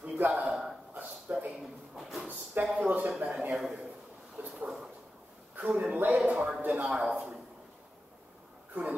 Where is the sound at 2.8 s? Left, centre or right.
Right.